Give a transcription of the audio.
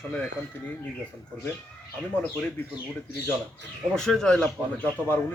এখন তিনি নির্বাচন করবেন, আমি মনে করি বিপুল ভোটে তিনি জয়লাভ করবেন। অবশ্যই জয়লাভ করবেন। যতবার উনি।